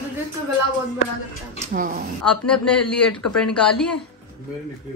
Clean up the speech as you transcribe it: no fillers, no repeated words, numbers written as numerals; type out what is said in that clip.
इसका गला बहुत बड़ा लगता है। हाँ, आपने अपने लिए कपड़े निकाल लिए?